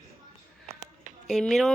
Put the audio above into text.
Emir.